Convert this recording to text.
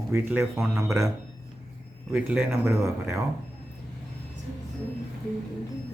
വീട്ടിലെ phone number, വീട്ടിലെ number പറയാമോ?